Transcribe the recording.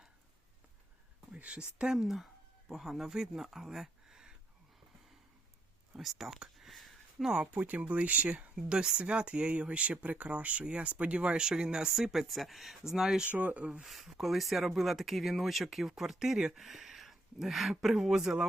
Ой, щось темно, погано видно, але ось так. Ну, а потім ближче до свят я його ще прикрашу. Я сподіваюся, що він не осипеться. Знаю, що колись я робила такий віночок і в квартирі привозила.